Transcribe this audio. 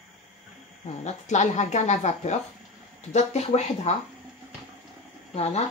Voilà، تطلع لها كاع la vapeur، تبدا تطيح وحدها. Voilà.